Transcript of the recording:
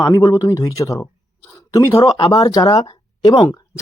আমি বলবো তুমি ধৈর্য ধরো, তুমি ধরো আবার যারা এবং।